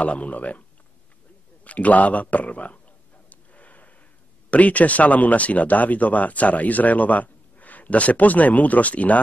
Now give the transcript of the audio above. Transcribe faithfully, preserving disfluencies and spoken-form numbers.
Salamunove. Glava prva. Priče Salamuna sina Davidova, cara Izraelova, da se poznaje mudrost i